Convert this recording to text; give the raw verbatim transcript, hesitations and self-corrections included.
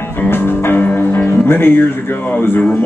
Many years ago, I was a